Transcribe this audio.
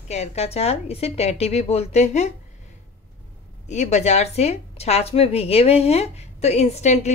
कैर का अचार, इसे टैटी भी बोलते हैं। ये बाजार से छाछ में भीगे हुए हैं तो इंस्टेंटली।